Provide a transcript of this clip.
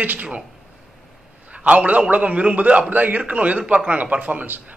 ஜெயிச்சுட்டு இருக்கணும். அவங்கள தான் உலகம் விரும்புது, அப்படி தான் இருக்கணும், எதிர்பார்க்குறாங்க பர்ஃபார்மன்ஸ்.